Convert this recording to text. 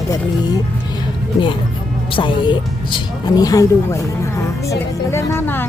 แบบนี้ เนี่ยใส่ อันนี้ให้ด้วยนะคะสวย เรื่องหน้านาง